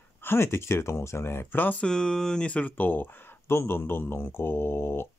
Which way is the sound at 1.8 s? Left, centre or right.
Centre.